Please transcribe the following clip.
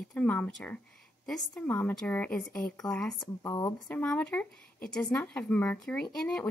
Thermometer. This thermometer is a glass bulb thermometer. It does not have mercury in it,